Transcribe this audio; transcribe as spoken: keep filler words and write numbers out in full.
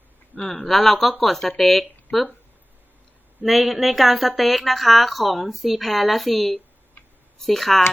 อืมแล้วเราก็กด stake ปุ๊บ ในในการ stake นะคะของ C-Pair และ C C-Car.